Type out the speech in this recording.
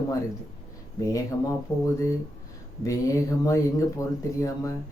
இருக்குது. வேகமாக போகுது, வேகமாக எங்கே போகிறோன்னு தெரியாமல்.